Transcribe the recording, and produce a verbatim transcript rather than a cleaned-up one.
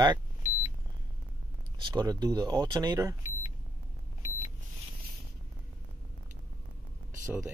Back. Let's go to do the alternator. So the